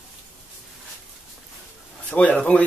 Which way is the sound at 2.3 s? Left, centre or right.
Centre.